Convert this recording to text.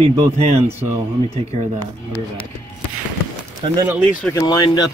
Need both hands, so let me take care of that. I'll be right back. And then at least we can line it up.